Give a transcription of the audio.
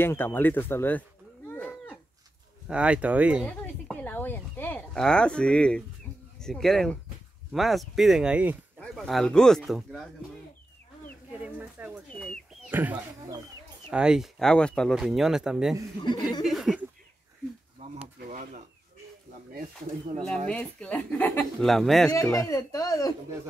100 tamalitos tal vez. Ay, todavía. Por eso dice que la olla entera. Ah, sí. Si quieren más, piden ahí. Al gusto. Gracias, mami. ¿Quieren más agua que hay? Ay, aguas para los riñones también. Vamos a probar la mezcla, dijo la La mezcla. La mezcla. Sí, hay de todo.